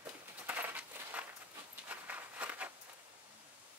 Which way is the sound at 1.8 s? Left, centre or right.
Centre.